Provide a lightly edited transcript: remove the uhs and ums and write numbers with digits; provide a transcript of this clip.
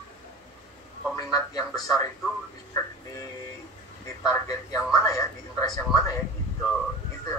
Peminat yang besar itu di target yang mana ya, di interest yang mana ya, gitu. Gitu.